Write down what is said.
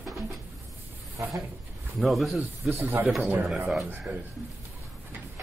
Hi. No, this is a different one than I thought. Space.